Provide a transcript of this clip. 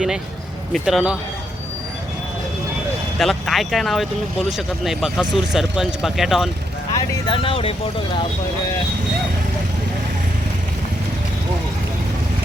नाही मित्रांनो, त्याला काय काय नाव आहे तुम्ही बोलू शकत नाही. बकासूर, सरपंच, बकॅटॉन आणि धनावडे फोटोग्राफर.